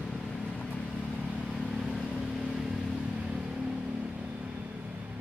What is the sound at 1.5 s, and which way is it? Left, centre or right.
Vehicle, centre.